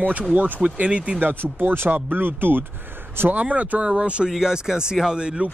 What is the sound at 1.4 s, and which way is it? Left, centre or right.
Speech, right.